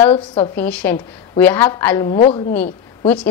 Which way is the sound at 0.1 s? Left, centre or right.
Left.